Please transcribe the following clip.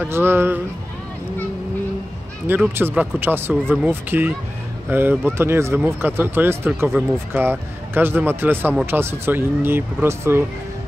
Także nie róbcie z braku czasu wymówki, bo to nie jest wymówka, to jest tylko wymówka. Każdy ma tyle samo czasu co inni, po prostu.